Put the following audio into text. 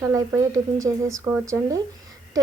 అయిపోయే టిఫిన్ చేసేసుకోవచ్చండి.